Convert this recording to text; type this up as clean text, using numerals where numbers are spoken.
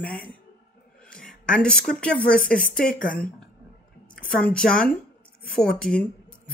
And the scripture verse is taken from John 14,